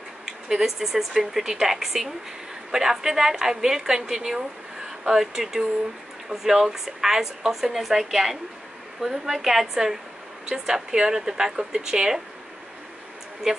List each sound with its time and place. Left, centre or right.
0.2 s speech: centre